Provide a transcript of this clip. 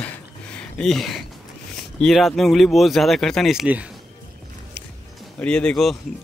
ये रात में उंगली बहुत ज़्यादा करता ना इसलिए। और ये देखो।